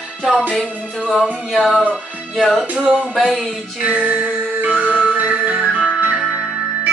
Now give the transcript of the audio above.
Cho mình thương nhớ, nhớ thương bây chừng.